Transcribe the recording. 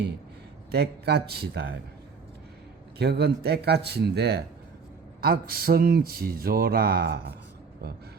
때까치다. 격은 때까치인데 악성지조라.